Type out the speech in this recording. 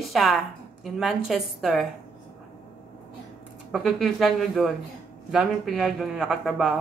Siya, in Manchester. Makikita nyo doon. Daming Pinay doon na nakatrabaho.